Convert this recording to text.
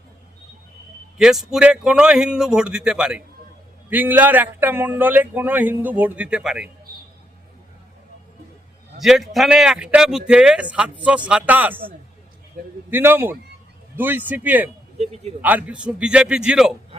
কেশপুরে কোনো হিন্দু ভোট দিতে পারে, পিংলার একটা মণ্ডলে কোনো হিন্দু ভোট দিতে পারে। জেটথানে একটা বুথে 727 তৃণমূল, 2 সিপিএম আর বিজেপি 0।